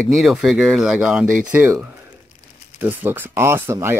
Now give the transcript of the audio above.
Magneto figure that I got on day 2. This looks awesome. I